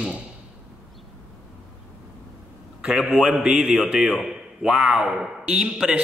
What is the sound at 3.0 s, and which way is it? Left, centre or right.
Speech, centre.